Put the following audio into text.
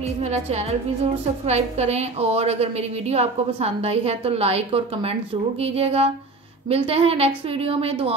Please मेरा channel भी ज़रूर सब्सक्राइब करें और अगर मेरी वीडियो आपको पसंद आई है तो लाइक और कमेंट ज़रूर कीजिएगा। मिलते हैं नेक्स्ट वीडियो में। दुआ।